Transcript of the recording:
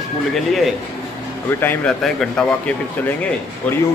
School के लिए। अभी टाइम रहता है, घंटा बाकी, फिर चलेंगे। और यू।